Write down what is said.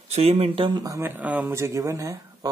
सो ये मिनटर्म हमें मुझे गिवन है।